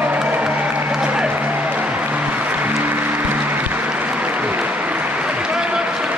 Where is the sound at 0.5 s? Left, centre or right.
Right.